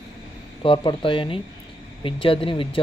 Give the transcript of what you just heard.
తోడ్పడతాయని విద్యార్థిని విద్యా.